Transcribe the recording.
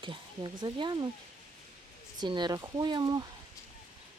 Як зав'януть, ці не рахуємо.